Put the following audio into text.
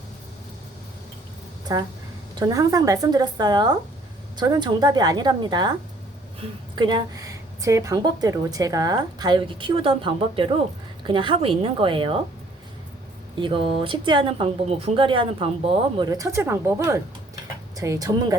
자, 저는 항상 말씀드렸어요. 저는 정답이 아니랍니다. 그냥 제 방법대로, 제가 다육이 키우던 방법대로 그냥 하고 있는 거예요. 이거 식재하는 방법, 뭐 분갈이하는 방법, 뭐 이런 처치 방법은 저희 전문가.